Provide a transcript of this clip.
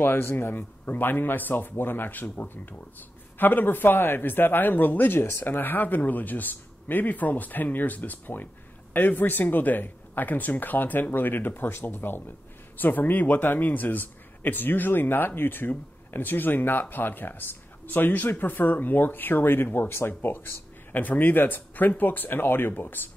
Visualizing them, reminding myself what I'm actually working towards. Habit number 5 is that I am religious, and I have been religious maybe for almost 10 years at this point. Every single day, I consume content related to personal development. So for me, what that means is it's usually not YouTube and it's usually not podcasts. So I usually prefer more curated works like books. And for me, that's print books and audiobooks.